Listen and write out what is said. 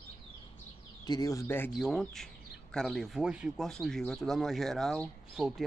Tirei os berg ontem, o cara levou e ficou a sujeira. Agora tô dando uma geral, soltei.